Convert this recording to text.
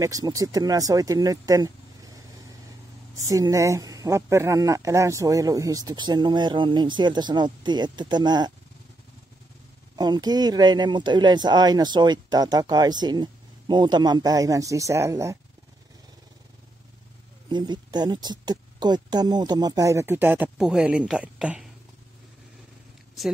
Mutta sitten minä soitin nytten sinne Lappeenrannan eläinsuojeluyhdistyksen numeroon, niin sieltä sanottiin, että tämä on kiireinen, mutta yleensä aina soittaa takaisin muutaman päivän sisällä. Niin pitää nyt sitten koittaa muutama päivä kytätä puhelinta, että se.